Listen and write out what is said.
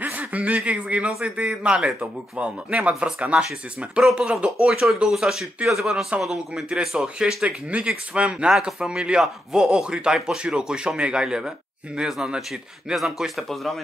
Никикс ги носите и на лето, буквално. Немат врска, наши си сме. Прво поздрав до овој човек долу, саши, ти да се поздравам, само долу коментирај со хештег NikixFam, најака фамилија во Охрид, ај пошироко, кој шо ми е гајле, бе? Не знам, значи, не знам кој сте поздравени.